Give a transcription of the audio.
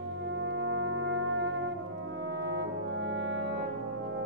(no speech)